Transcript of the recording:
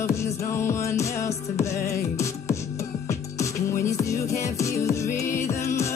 And there's no one else to blame. When you still can't feel the rhythm.